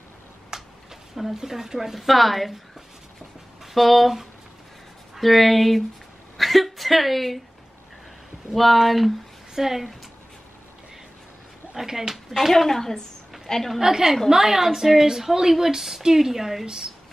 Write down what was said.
I don't think I have to write the 5, 4, 3, 2, 1. So, okay. I don't know his. I don't know. Okay, my answer is Hollywood Studios.